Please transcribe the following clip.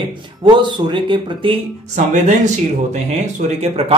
वो सूर्य के प्रति संवेदनशील होते हैं, सूर्य के प्रकाश।